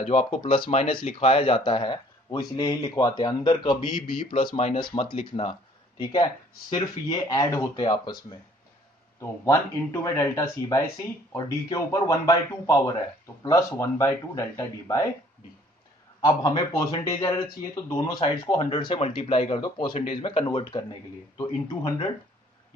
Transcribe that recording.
जो आपको plus minus लिखवाया जाता है वो इसलिए ही लिखवाते हैं, अंदर कभी भी प्लस माइनस मत लिखना, ठीक है, सिर्फ ये ऐड होते हैं आपस में। तो 1 इंटू में delta C bye सी और डी के ऊपर 1/2 पावर है तो plus 1/2 delta D by D. अब हमें परसेंटेज एरर चाहिए तो दोनों साइड्स को 100 से मल्टीप्लाई कर दो परसेंटेज में कन्वर्ट करने के लिए, तो इंटू 100।